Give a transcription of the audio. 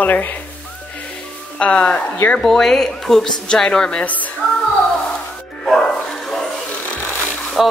Your boy poops ginormous. Oh,